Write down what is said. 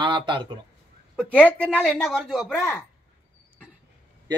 நானா தான் இருக்கணும். இப்போ கேக்குனால என்ன குறைஞ்சு அப்புறம்?